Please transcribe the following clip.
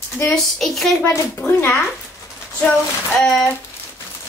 Dus ik kreeg bij de Bruna zo'n